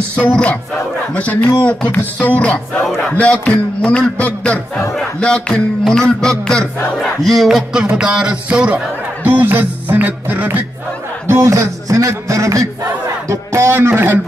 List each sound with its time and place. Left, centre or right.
0.1 s a man's voice: centre
7.0 s a sound: centre
7.9 s music: centre
8.6 s speech: right
11.2 s a man's voice: right